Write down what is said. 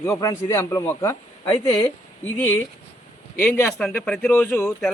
ఇదిగో ఫ్రెండ్స్, ఇదే అంపల మొక్క. అయితే ఇది ఏం చేస్తారంటే ప్రతిరోజు.